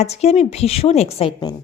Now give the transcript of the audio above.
আজকে আমি ভীষণ এক্সাইটমেন্ট।